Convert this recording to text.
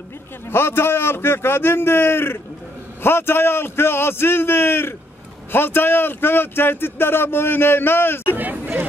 Hatay halkı kadimdir. Hatay halkı asildir. Hatay halkı tehditlere boyun eğmez.